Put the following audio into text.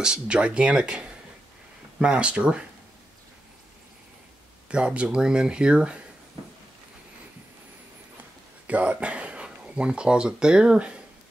This gigantic master. Gobs of room in here. Got one closet there.